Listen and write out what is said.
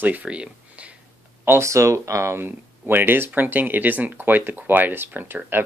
For you. Also, when it is printing, it isn't quite the quietest printer ever.